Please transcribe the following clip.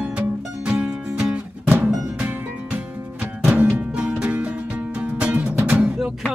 They'll come.